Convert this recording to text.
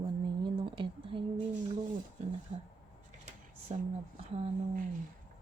วันนี้น้องเอ็ดให้วิ่งลูดนะคะ สำหรับฮานอย